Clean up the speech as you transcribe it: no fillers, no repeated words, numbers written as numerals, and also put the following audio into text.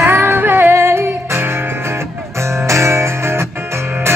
Valerie.